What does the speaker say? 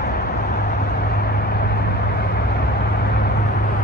(no speech)